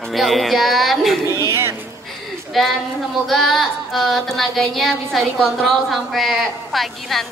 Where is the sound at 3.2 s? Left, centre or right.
Centre.